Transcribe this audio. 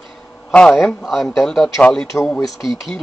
Hi, I'm Delta Charlie 2 Whiskey Kilo.